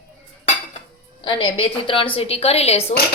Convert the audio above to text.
અને 2થી 3 સીટી કરી લેશું.